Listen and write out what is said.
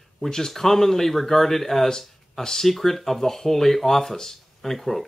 which is commonly regarded as a secret of the Holy Office, unquote.